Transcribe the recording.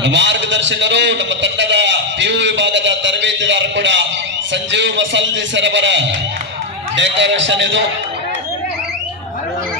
ಮಾರ್ಗದರ್ಶಕರು ನಮ್ಮ ತಂಡದ PU ವಿಭಾಗದ ತರಬೇತಿದಾರರು ಕೂಡ ಸಂಜೀವ್ ಮಸಲ್ಜಿ ಸರ್ ಅವರ ಡೆಕೋರೇಷನ್ ಇದು.